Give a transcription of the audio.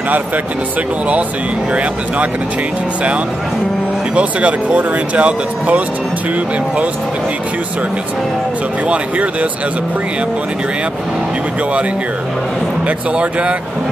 Not affecting the signal at all, so your amp is not going to change in sound. You've also got a 1/4 inch out that's post tube and post the EQ circuits. So if you want to hear this as a preamp going into your amp, you would go out of here. XLR jack.